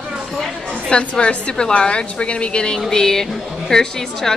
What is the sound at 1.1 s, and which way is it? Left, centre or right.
A woman's voice, left.